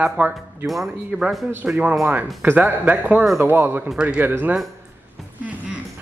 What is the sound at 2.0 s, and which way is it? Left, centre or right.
Speech, right.